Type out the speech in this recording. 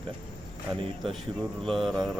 आणि इथं शिरूरला.